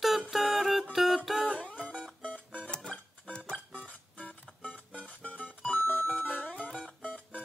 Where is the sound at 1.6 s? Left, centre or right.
Left.